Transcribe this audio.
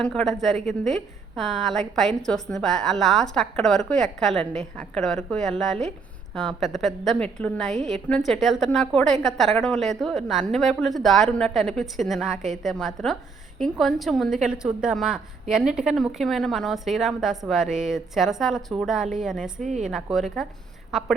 కూడా జరిగింది. అలాగే పైన చూస్తుంది. లాస్ట్ అక్కడ వరకు ఎక్కాలండి, అక్కడ వరకు వెళ్ళాలి. పెద్ద పెద్ద మెట్లు ఉన్నాయి. ఎటు నుంచి ఎటు వెళ్తున్నా కూడా ఇంకా తరగడం లేదు. అన్ని వైపుల నుంచి దారి ఉన్నట్టు అనిపించింది నాకైతే మాత్రం. ఇంకొంచెం ముందుకెళ్ళి చూద్దామా. అన్నిటికన్నా ముఖ్యమైన మనం శ్రీరామదాసు వారి చెరసాల చూడాలి అనేసి నా కోరిక. అప్పుడు.